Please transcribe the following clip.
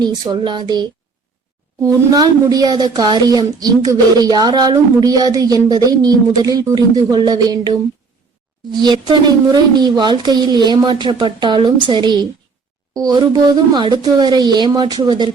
நீ சொல்லாதே. உன்னால் முடியாத காரியம் இங்கு வேறு யாராலும் முடியாது என்பதை நீ முதலில் புரிந்து கொள்ள வேண்டும். எத்தனை முறை நீ வாழ்க்கையில் ஏமாற்றப்பட்டாலும் சரி, ஒருபோதும் அடுத்தவரை ஏமாற்றுவதற்கு.